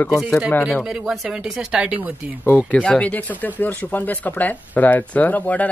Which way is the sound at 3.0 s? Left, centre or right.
Left.